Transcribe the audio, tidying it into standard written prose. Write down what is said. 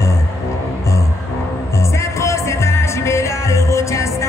Se é porcentagem melhor, eu vou te assinar.